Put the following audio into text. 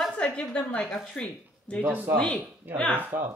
Once I give them like a treat, they just leave. Yeah, they stop.